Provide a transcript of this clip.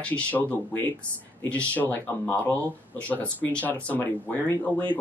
Actually show the wigs. They just show like a model. They'll show like a screenshot of somebody wearing a wig.